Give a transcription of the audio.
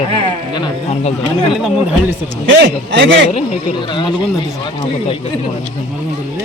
ಹಾನಗಲ್ಲಿಂದ ಮುಂದೆ ಹಳ್ಳಿ ಸರ್, ಮಲ್ಗೊಂದು ನದಿ ಸರ್. ಮಲ್ಗೊಂದು.